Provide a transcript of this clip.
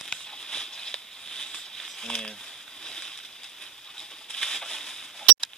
Yeah.